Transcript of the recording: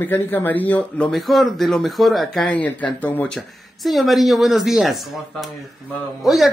Mecánica Mariño, lo mejor de lo mejor acá en el Cantón Mocha. Señor Mariño, buenos días. ¿Cómo está, mi estimado? Oiga,